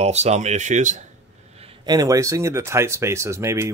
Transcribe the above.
Some issues. Anyway, so you can get to tight spaces, maybe